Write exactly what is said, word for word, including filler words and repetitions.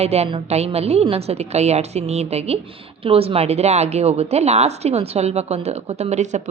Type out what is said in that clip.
ಇದೆ ಅನ್ನೋ ಟೈಮಲ್ಲಿ ಇನ್ನೊಂದು ಸತಿ ಕೈ ಆಡಿಸಿ ನೀಟಾಗಿ ಕ್ಲೋಸ್ ಮಾಡಿದರೆ ಹಾಗೆ ಹೋಗುತ್ತೆ. ಲಾಸ್ಟಿಗೆ ಒಂದು ಸ್ವಲ್ಪ ಕೊಂದು ಕೊತ್ತಂಬರಿ ಸೊಪ್ಪು.